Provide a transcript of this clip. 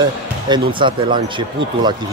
Enunțate la începutul activității.